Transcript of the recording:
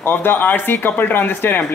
of the RC coupled transistor amplifier.